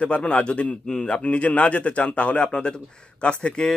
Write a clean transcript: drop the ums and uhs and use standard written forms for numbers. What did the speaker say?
পারবেন। আর যদি আপনি নিজে না যেতে চান তাহলে আপনাদের কাছ থেকে